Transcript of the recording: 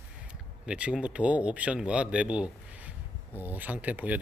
네, 지금부터 옵션과 내부 상태 보여드리겠습니다.